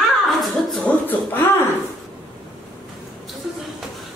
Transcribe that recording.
啊，走走走吧。走走走。